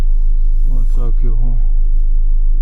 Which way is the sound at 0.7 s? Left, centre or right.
Left.